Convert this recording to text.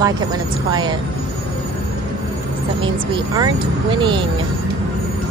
Like it when it's quiet. So that means we aren't winning.